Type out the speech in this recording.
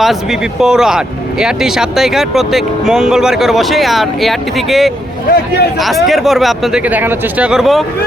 পাঁচবিবি পৌর হাট। এই হাটটি সাপ্তাহিক হাট, প্রত্যেক মঙ্গলবার করে বসে। আর এই হাটটি থেকে আজকের পর্বে আপনাদেরকে দেখানোর চেষ্টা করব।